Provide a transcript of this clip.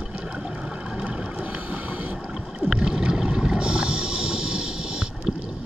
(no speech)